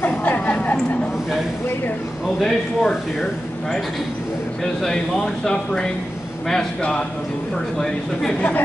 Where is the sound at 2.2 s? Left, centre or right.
Centre.